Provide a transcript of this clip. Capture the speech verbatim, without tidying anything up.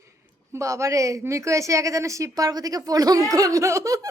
বাবারে, মিকো এসে আগে যেন শিব পার্বতীকে প্রণাম করলো।